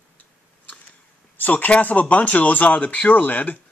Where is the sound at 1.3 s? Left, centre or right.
Left.